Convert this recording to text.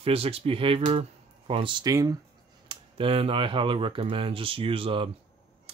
Physics behavior from Steam, then I highly recommend just use a.